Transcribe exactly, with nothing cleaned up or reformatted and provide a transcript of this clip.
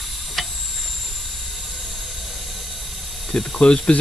To the closed position.